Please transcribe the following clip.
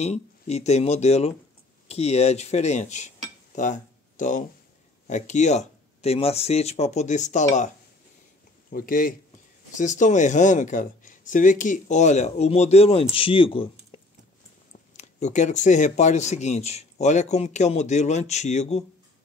E tem modelo que é diferente, tá? Então, aqui, ó, tem macete para poder instalar, ok? Vocês estão errando, cara. Você vê que, olha, o modelo antigo, eu quero que você repare o seguinte, olha como que é o modelo antigo.